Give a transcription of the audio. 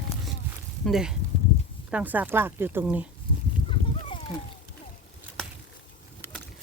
เดี๋ยว ตั้งซากลากอยู่ตรงนี้